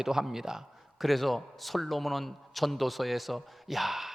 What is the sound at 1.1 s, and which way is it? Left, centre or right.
A man's voice, centre.